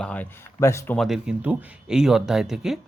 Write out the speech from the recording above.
হয়। ব্যাস, তোমাদের কিন্তু এই অধ্যায় থেকে।